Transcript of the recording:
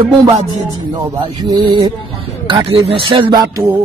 Bonbadye di Nò pa jwe, 96 bato.